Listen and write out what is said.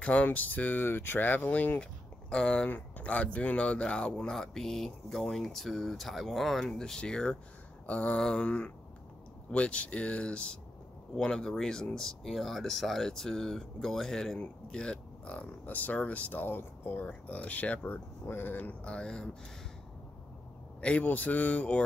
Comes to traveling, I do know that I will not be going to Taiwan this year, which is one of the reasons, you know, I decided to go ahead and get a service dog or a shepherd when I am able to, or